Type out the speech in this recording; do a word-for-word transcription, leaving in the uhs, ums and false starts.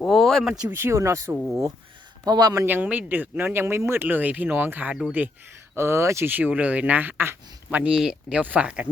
โอ้ยมันชิวๆเนาะสู เพราะว่ามันยังไม่ดึกเนอะยังไม่มืดเลยพี่น้องค่ะดูดิ เออชิวๆเลยนะอ่ะวันนี้เดี๋ยวฝากกัน